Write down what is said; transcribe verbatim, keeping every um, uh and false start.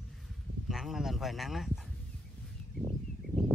Nắng nó lên phơi nắng á.